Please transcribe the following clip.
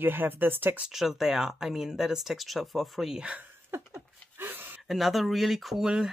You have this texture there. I mean, that is texture for free. Another really cool